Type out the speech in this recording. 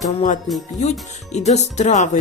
Томатний п'ють і до страви.